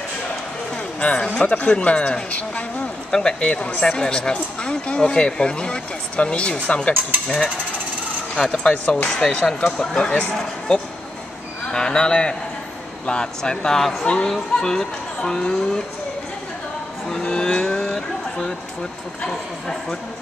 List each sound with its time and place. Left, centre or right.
1.0 s speech: centre
8.4 s a man's voice: centre
13.7 s speech: centre
14.0 s speech: centre
17.2 s vehicle: centre
19.2 s speech: centre